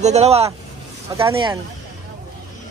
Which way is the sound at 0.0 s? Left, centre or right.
Centre.